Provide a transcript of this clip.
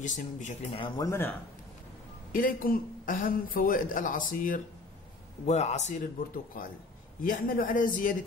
الجسم بشكل عام والمناعة. إليكم أهم فوائد العصير وعصير البرتقال. يعمل على زيادة.